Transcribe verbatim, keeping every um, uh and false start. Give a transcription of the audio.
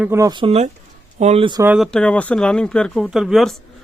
কোনো অপশন নাই। অনলি ছয় হাজার টাকা পাচ্ছেন রানিং পেয়ার কবুতর ভিউয়ার্স।